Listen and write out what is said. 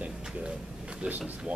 Think this is one.